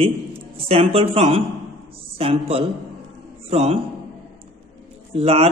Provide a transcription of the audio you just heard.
Sample from large.